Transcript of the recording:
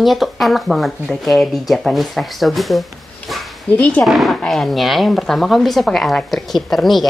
Ini tuh enak banget, udah kayak di Japanese resto gitu. Jadi cara pemakaiannya, yang pertama kamu bisa pakai electric heater nih.